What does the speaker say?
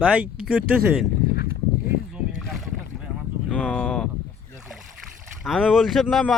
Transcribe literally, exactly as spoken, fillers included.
ভাই কি করতেছেন? ও, আমি বলছেন না।